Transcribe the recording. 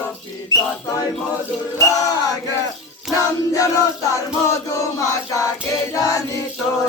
ততই মধুর লাগে, নাম যেন তার মধুমাখা, কে জানি তো।